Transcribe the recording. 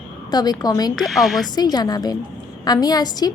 তবে কমেন্টে অবশ্যই জানাবেন। আমি আসছি।